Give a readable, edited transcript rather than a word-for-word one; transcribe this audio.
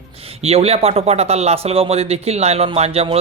येवल्यापाठोपाठ आता लासलगावमध्ये देखील नायलॉन मांजामुळे.